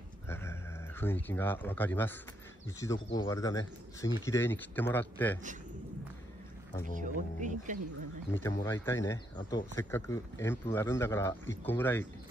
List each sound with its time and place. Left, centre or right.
0.3 s a sound: centre
2.8 s speech: centre
7.0 s speech: right
8.3 s speech: centre